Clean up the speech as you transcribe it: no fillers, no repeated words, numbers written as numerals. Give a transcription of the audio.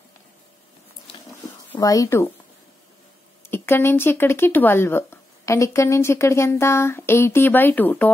Y2 ఇక్కడి నుంచి ఇక్కడికి 12 అండ్ ఇక్కడి నుంచి ఇక్కడికి ఎంత? 80/2.